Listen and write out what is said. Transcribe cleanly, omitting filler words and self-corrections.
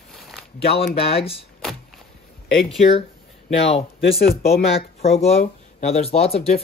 Gallon bags, egg cure. Now, this is Bomac Pro Glow. Now, there's lots of different